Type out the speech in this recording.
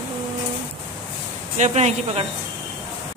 ले अपना हैंकी पकड़।